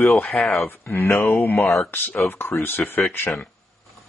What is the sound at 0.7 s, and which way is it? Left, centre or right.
Speech, left.